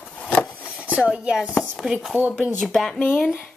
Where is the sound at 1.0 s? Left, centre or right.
Centre.